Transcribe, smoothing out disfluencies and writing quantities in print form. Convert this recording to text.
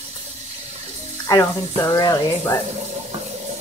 I don't think so, really, but.